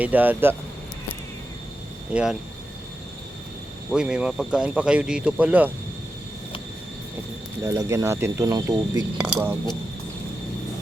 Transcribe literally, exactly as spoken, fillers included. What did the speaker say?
Dada. Ayan. Uy, may mga pagkain pa kayo dito pala. Lalagyan natin to ng tubig bago.